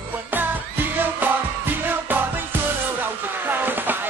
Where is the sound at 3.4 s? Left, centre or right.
Right.